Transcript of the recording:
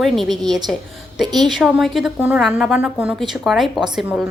করে নিভে গিয়েছে। তো এই সময় কিন্তু কোনো রান্নাবান্না কোনো কিছু করাই পসিবল।